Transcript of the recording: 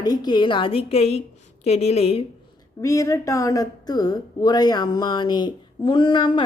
அடிக்கேல் அதிகை கெடிலே வீரட்டானத்து உரை அம்மானே. முன்னம்.